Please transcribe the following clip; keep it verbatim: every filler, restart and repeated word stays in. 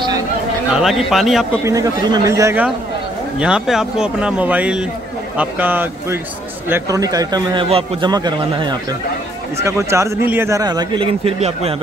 हालांकि पानी आपको पीने का फ्री में मिल जाएगा। यहाँ पे आपको अपना मोबाइल, आपका कोई इलेक्ट्रॉनिक आइटम है वो आपको जमा करवाना है यहाँ पे। इसका कोई चार्ज नहीं लिया जा रहा है हालांकि, लेकिन फिर भी आपको यहाँ पे।